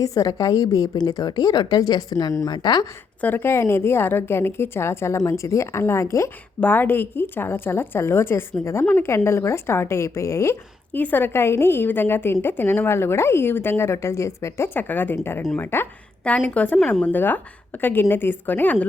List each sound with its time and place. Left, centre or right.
0.0 s a woman's voice: left
3.2 s a woman's voice: left
6.6 s a woman's voice: left
10.9 s a woman's voice: left
14.7 s a woman's voice: left
16.2 s a woman's voice: left